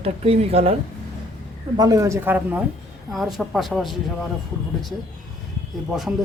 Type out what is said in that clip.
একটা creamy colour, ভালোই হয়েছে, খারাপ নয়। আর সব পাশাপাশি সব আরও ফুল ফুটেছে। এই বসন্ত।